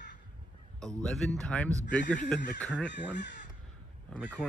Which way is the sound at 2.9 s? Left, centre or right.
Left.